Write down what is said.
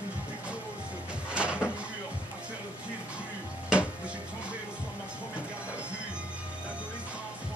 Du Tecos, mur, à faire le pied de vue. Mais j'ai tremblé le soir de ma première garde à vue. L'adolescence.